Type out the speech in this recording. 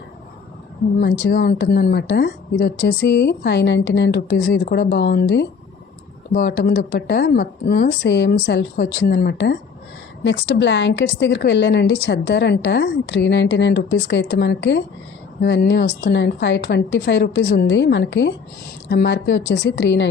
మంచిగా ఉంటుందన్నమాట. ఇది వచ్చేసి 599 రూపీస్. ఇది కూడా బాగుంది. బాటమ్ దుప్పట్టా మొత్తం సేమ్ సెల్ఫ్ వచ్చిందనమాట. నెక్స్ట్ బ్లాంకెట్స్ దగ్గరికి వెళ్ళానండి. చద్దర్ అంట 399 రూపీస్కి అయితే మనకి ఇవన్నీ వస్తున్నాయండి. 525 రూపీస్ ఉంది మనకి. ఎంఆర్పి వచ్చేసి 3.